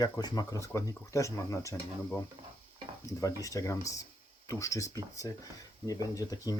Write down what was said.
Jakość makroskładników też ma znaczenie, no bo 20 gram tłuszczy z pizzy nie będzie takim